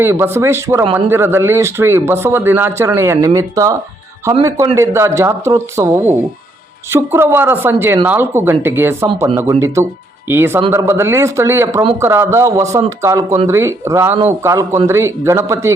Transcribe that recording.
ಬಸವೇಶ್ವರ ಮಂದಿರದಲ್ಲಿ ಶ್ರೀ ಬಸವ ದಿನಾಚರಣೆಯ ನಿಮಿತ್ತ ಹಮ್ಮಿಕೊಂಡಿದ್ದ ಜಾತ್ರೋತ್ಸವವು ಶುಕ್ರವಾರ ಸಂಜೆ 4 ಗಂಟೆಗೆ ಸಂಪನ್ನಗೊಂಡಿತು. ಈ ಸಂದರ್ಭದಲ್ಲಿ ಸ್ಥಳೀಯ ಪ್ರಮುಖರಾದ ವಸಂತ್ ಕಾಲ್ಕೊಂದ್ರಿ, ರಾನು ಕಾಲ್ಕೊಂದ್ರಿ, ಗಣಪತಿ.